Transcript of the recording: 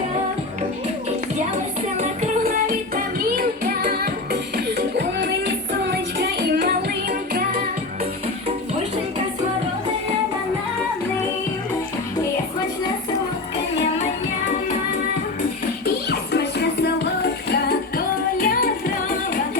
Я весела кругла вітамінка, у мені сонечка і малинка, вишенька, смородина, банани, я смачна солодка няма-няма, я смачна солодка кольорова.